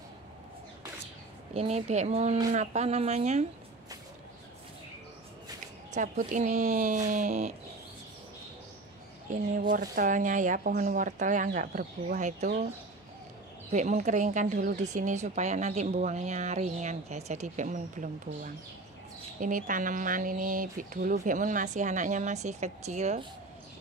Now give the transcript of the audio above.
Ini Bekmun apa namanya? Cabut ini wortelnya ya, pohon wortel yang nggak berbuah itu Bekmun keringkan dulu di sini supaya nanti buangnya ringan guys. Jadi Bekmun belum buang. Ini tanaman ini dulu Bekmun masih anaknya masih kecil.